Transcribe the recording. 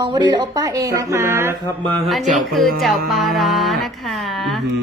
ของวดีและโอป้าเองนะคะ มานานแล้วครับมาฮะ อันนี้คือแจ่วปลาร้านะคะ อื้อหือ